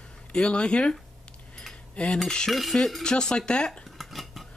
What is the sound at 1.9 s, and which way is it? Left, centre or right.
Cutlery, left.